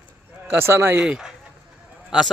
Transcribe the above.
कसा नाही असा.